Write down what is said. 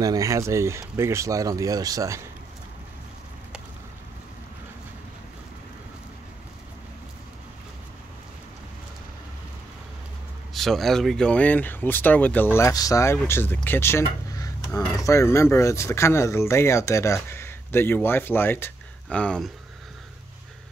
Then it has a bigger slide on the other side. So as we go in, we'll start with the left side, which is the kitchen. If I remember, it's the kind of the layout that your wife liked.